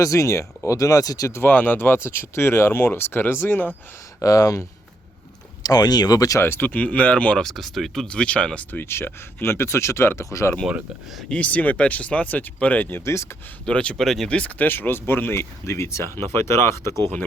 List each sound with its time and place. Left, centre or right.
0.0 s speech: left
1.3 s speech: left
4.2 s speech: left
5.6 s speech: left
6.4 s speech: left
6.7 s speech: left
7.3 s speech: centre
8.8 s speech: left
11.3 s speech: centre
13.7 s speech: centre
14.0 s speech: centre
14.3 s speech: centre
14.7 s speech: left